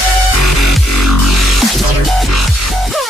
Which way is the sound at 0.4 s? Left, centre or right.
Centre.